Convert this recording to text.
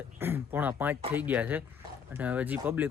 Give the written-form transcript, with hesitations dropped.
4:45 થઈ ગયા છે અને હવે હજી પબ્લિક.